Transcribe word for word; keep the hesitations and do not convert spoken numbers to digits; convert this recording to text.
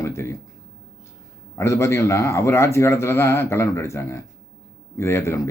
தெரியும். அடுத்து பார்த்தீங்கன்னா அவர் ஆட்சி காலத்தில் தான் கள்ள நோட்டு அடித்தாங்க. இதை ஏற்றுக்க முடியாது.